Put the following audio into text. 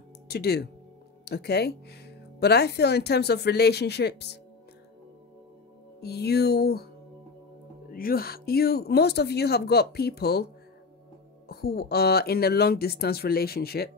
to do, okay? But I feel in terms of relationships, you most of you have got people who are in a long distance relationship.